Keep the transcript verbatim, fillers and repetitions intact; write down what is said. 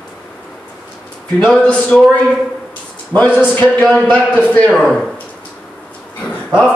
If you know the story, Moses kept going back to Pharaoh. After